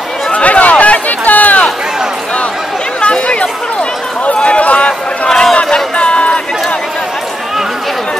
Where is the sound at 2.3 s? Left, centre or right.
Left.